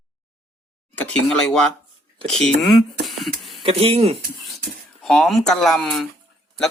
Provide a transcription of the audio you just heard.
กระถิงอะไรวะ ขิง กระทิง หอมกะหล่ำแล้ว